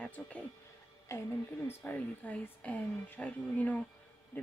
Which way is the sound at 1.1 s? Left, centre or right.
Left.